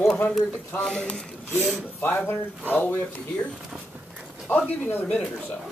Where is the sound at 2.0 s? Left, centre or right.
Left.